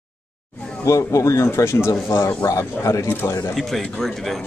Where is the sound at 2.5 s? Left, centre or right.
Left.